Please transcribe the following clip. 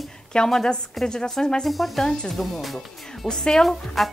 Que é uma das acreditações mais importantes do mundo. O selo